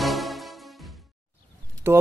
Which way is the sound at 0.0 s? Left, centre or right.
Centre.